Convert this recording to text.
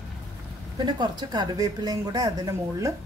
പിന്നെ കുറച്ച് കറിവേപ്പിലയും കൂടെ അതിന്റെ മുകളിൽ.